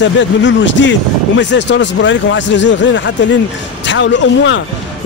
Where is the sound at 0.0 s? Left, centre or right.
Left.